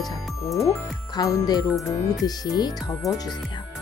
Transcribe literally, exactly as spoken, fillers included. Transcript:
잡고 가운데로 모으듯이 접어주세요.